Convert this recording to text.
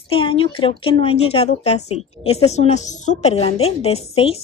Este año creo que no han llegado casi. Esta es una súper grande de 6.